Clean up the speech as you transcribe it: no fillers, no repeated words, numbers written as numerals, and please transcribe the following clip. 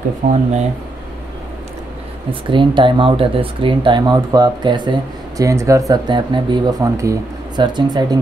के फ़ोन में screen time out है तो screen time out को आप कैसे चेंज कर सकते हैं अपने वीवो फ़ोन की सर्चिंग सेटिंग।